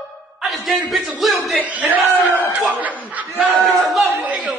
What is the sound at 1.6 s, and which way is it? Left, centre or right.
Speech, right.